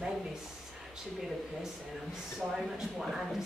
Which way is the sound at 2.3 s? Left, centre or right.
Centre.